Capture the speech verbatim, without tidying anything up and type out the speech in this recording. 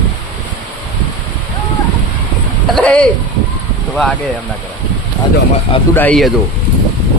અલે વાગે એમ ના કરે. આ જો અમા- આ તું ડાઈ જો.